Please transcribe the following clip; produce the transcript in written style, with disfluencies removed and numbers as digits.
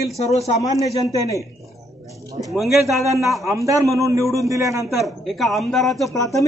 सर्वसामान्य जनतेने मंगेश दादांना आमदार म्हणून निवडून दिल्यानंतर एका आमदाराचं प्राथमिक.